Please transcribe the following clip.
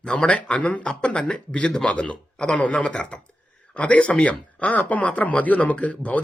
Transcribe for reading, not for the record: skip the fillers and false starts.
നമ്മുടെ അപ്പം തന്നെ വിശുദ്ധമാകുന്നു. അതാണ് ഒന്നാമത്തെ അർത്ഥം. അതേസമയം ആ അപ്പം മാത്രം മതിയോ നമുക്ക്?